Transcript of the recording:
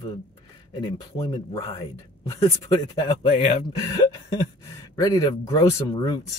an employment ride. Let's put it that way. I'm ready to grow some roots.